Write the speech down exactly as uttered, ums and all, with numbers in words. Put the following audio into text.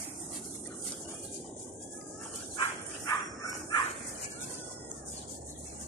(no speech)